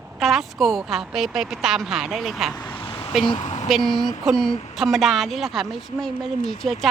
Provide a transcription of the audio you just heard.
กลาสโกค่ะ ไปตามหาได้เลยค่ะ เป็นคนธรรมดานี่แหละค่ะ ไม่ได้มีเชื้อเจ้า